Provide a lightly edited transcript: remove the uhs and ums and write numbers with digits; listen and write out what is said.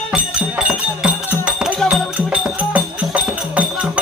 கைகாமலை விட்டு விடுவானா?